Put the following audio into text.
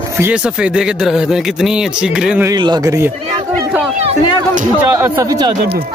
ये सफेदे के दरख्त हैं, कितनी अच्छी ग्रीनरी लग रही है। सभी चार्जर दो।